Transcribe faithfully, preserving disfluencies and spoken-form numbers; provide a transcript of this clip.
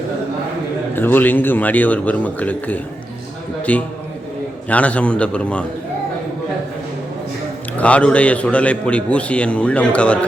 அதுபோல் இங்கும் அடியவர் பெருமக்களுக்கு முக்தி. ஞானசம்பந்த பெருமான் காடுடைய சுடலைப்பொடி பூசி என் உள்ளம் கவர்.